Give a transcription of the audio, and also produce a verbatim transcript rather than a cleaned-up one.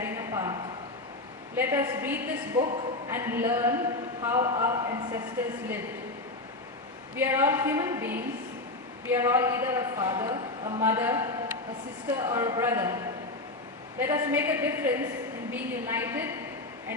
Apart. Let us read this book and learn how our ancestors lived. We are all human beings. We are all either a father, a mother, a sister, or a brother. Let us make a difference in being united.